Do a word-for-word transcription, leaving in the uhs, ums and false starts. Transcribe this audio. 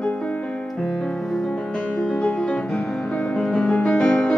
(no speech)